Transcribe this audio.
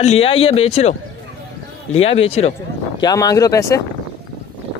लिया ये बेच रहे हो? लिया बेच रहे हो? क्या मांग रहे हो पैसे?